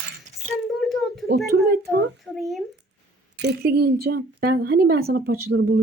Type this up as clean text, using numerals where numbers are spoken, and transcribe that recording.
Sen burada otur. ben Otur ve orada oturayım. Bekle, geleceğim. Ben sana parçaları buluyorum.